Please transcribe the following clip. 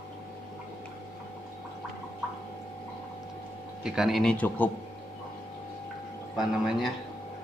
Ikan ini cukup apa namanya?